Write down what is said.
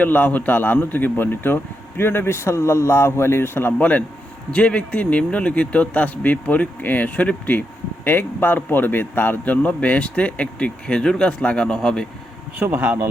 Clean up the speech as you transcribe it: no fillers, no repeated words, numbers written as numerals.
আল্লাহ তাআলা আনহু থেকে বর্ণিত, প্রিয় নবী সাল্লাল্লাহু আলাইহি সাল্লাম বলেন, যে ব্যক্তি নিম্নলিখিত তাসবিহ শরীফটি একবার পড়বে তার জন্য বেহেশতে একটি খেজুর গাছ লাগানো হবে। সুবহানাল্লাহ।